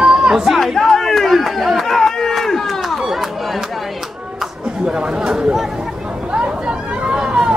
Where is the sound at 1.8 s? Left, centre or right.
Centre.